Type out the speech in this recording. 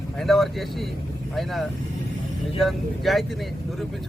Hand over చేసి ఆయన నిజాయితీని నిరూపించు.